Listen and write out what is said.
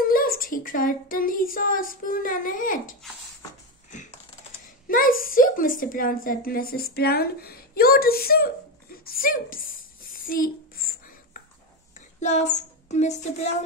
Left, he cried. Then he saw a spoon and a hat. "Nice soup, Mr. Brown," said Mrs. Brown. "You're the soup thief," laughed Mr. Brown.